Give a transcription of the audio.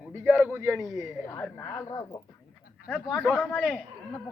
குடிக்கார கூதியா நீ? 4 ரூபா. கோட்டை கோமாளி.